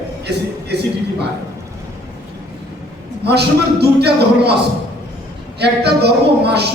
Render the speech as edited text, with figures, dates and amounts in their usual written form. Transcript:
Acidity বাড়ে। মাশরুমের দুইটা ধর্ম আছে। একটা ধর্ম।